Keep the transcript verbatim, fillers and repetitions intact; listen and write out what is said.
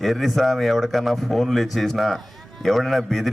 ఎర్రిస్వామి ఎవరికన్నా ఫోన్లు చేసినా, ఎవడైనా బెదిరి.